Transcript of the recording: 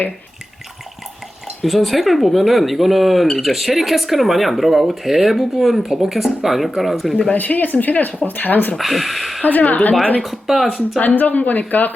우선 색을 보면은 이거는 이제 sherry cask는 많이 안 들어가고 대부분 bourbon cask가 아닐까라는 생각. 근데 만약 sherry였으면 sherry를 적어 자랑스럽게. 하지만 너도 많이 컸다 진짜. 안 적은 거니까.